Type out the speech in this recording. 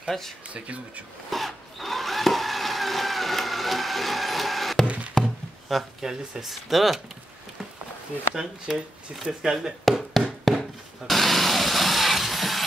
Kaç? 8,5. Hah, geldi ses. Değil mi? Sesten tiz ses geldi.